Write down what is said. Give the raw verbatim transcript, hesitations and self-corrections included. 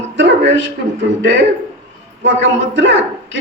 ముద్ర వేసుకుంటుంటే ఒక ముద్ర.